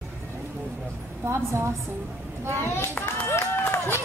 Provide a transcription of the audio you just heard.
Bob's awesome.